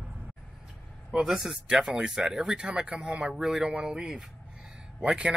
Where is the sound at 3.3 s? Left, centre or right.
Centre.